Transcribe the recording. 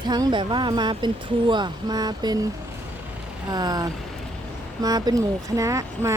ทั้งแบบว่ามาเป็นทัวร์มาเป็นหมู่คณะมา